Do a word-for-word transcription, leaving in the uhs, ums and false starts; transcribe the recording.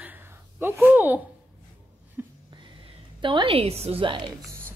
Goku! Então é isso, gente.